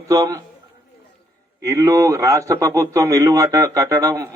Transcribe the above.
ఇల్లు రాష్ట్ర ప్రభుత్వం ఇల్లు కట్టడం.